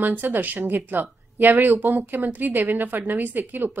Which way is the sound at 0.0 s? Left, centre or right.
Right.